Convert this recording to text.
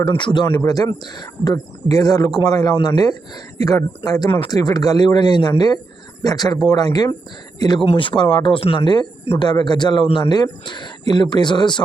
చూద్దామండి. ఇప్పుడైతే gather look మాత్రం ఇలా ఉందండి. ఇక్కడ అయితే మనకు 3 ఫీట్ గల్లీ కూడా అయిందండి బ్యాక్ సైడ్ పోవడానికి. ఇల్లుకు మున్సిపల్ వాటర్ వస్తుందండి. 150 గజాల్లో ఉందండి ఇల్లు. ప్లేస్.